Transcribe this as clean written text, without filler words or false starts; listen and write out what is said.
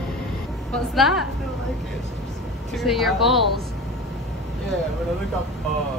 What's that? I don't like it. It's just too So your high. balls. Yeah, when I look up, oh.